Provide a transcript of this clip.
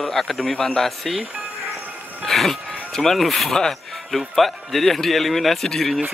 Akademi Fantasi. Cuman lupa, jadi yang dieliminasi dirinya.